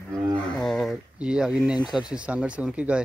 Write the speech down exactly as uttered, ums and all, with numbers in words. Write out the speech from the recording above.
और ये आ गई नईम साहब से सांगड़ से उनकी गाय।